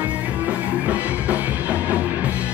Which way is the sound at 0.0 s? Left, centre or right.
Centre.